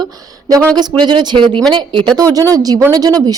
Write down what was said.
যখন ওকে স্কুলের জন্য ছেড়ে দিই, মানে এটা তো ওর জন্য জীবনের জন্য ভীষণ।